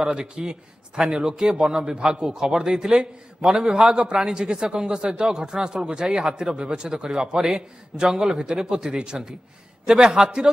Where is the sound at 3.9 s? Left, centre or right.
Centre.